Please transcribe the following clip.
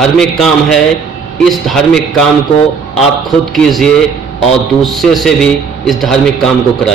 धार्मिक काम है। इस धार्मिक काम को आप खुद कीजिए और दूसरे से भी इस धार्मिक काम को कराइए।